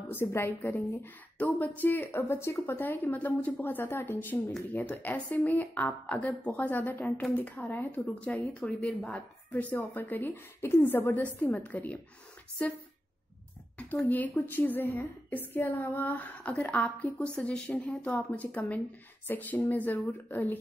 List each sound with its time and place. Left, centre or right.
0.1 s a woman's voice: left; by 9.2 s centre
9.5 s a woman's voice: left
14.0 s a woman's voice: left